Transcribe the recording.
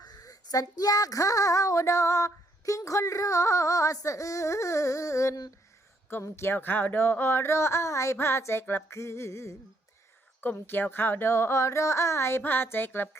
สัญญาข้าวดอ ทิ้งคนรอสะอื้น ก้มเกี่ยวข้าวดอรออ้ายพาใจกลับคืน ก้มเกี่ยวข้าวดอรออ้ายพาใจกลับ